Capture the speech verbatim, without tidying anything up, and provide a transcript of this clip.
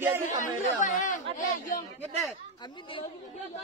Ngide.